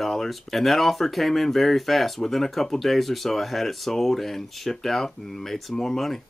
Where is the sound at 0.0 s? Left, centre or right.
Centre.